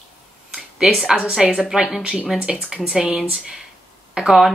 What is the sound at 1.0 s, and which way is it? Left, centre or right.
Speech, centre.